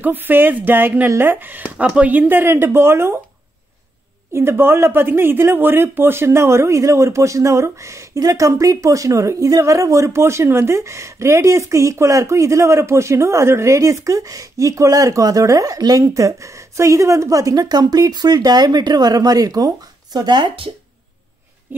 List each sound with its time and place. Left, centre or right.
0.0 s speech: right
4.3 s speech: right